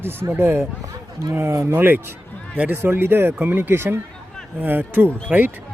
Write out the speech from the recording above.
Is not a knowledge. That is only the communication tool, right?